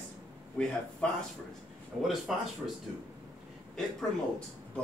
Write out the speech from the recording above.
We have phosphorus. And what does phosphorus do? It promotes